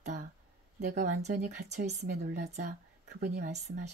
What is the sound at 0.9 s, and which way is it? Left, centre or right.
Speech, right.